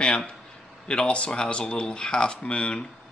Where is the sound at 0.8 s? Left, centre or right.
Left.